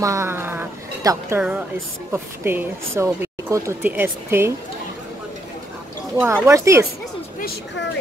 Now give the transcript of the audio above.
My daughter is birthday, so we go to TST. Wow, what's this? This is fish curry.